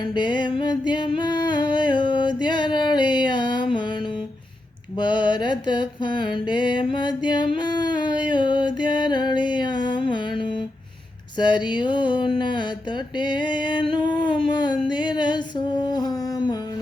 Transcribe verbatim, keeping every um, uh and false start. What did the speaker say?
ખંડે મધ્યમાં અયોધ્યા રળિયામણું. ભરત ખંડે મધ્યમાં અયોધ્યા રળિયામણું. સરયુના તટે એનું મંદિર સોહામણું.